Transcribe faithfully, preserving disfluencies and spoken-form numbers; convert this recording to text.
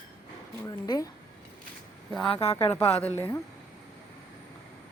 చూడండి, ఆ కాకర పాదులే.